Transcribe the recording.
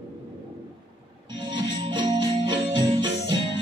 (no speech)